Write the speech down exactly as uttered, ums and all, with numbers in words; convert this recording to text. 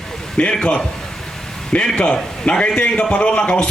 నేను కాదు, నేను కాదు. నాకైతే ఇంకా పదవులు నాకు అవసరం.